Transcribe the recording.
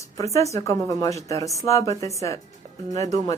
Процес, в якому ви можете розслабитися, не думати.